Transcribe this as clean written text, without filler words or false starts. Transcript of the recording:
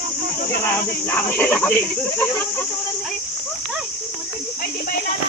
Grabe na ako. Ay, di ba?